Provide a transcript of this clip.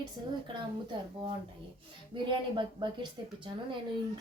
ఇక్కడ అమ్ముతారు, బాగుంటాయి. బిర్యానీ బకెట్స్ తెప్పించాను నేను.